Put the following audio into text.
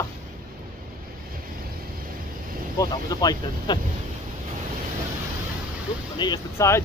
Thought that was a bite then. Oop, and here's the tide.